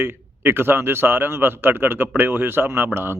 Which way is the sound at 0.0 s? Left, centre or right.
Right.